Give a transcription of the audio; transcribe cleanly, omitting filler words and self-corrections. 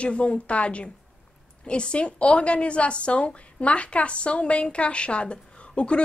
De vontade, e sim organização, marcação bem encaixada. O